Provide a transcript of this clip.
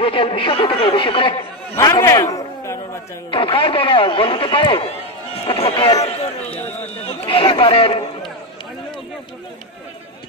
দিয়েছেন বিশ্বকাপ থেকে বেশি করে চমৎকার জায়গায় গোল হতে পারে প্রতিপক্ষের শিপারের।